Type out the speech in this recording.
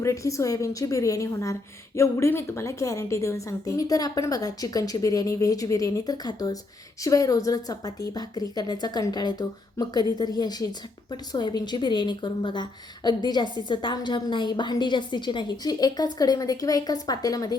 ही सोयाबीनची बिर्याणी होणार, एवढी मी तुम्हाला गॅरंटी देऊन सांगते. मी तर आपण बघा चिकनची बिर्याणी, व्हेज बिर्याणी तर खातोच, शिवाय रोज रोज चपाती भाकरी करण्याचा कंटाळा येतो. मग कधीतरी ही अशी झटपट सोयाबीनची बिर्याणी करून बघा. अगदी जास्तीचं तामझाम नाही, भांडी जास्तीची नाही, जी एकाच कडेमध्ये किंवा एकाच पातेल्यामध्ये.